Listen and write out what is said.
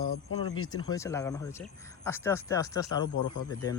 15-20 দিন হয়েছে লাগানো হয়েছে। আস্তে আস্তে আস্তে আস্তে আরও বড় হবে। দেন।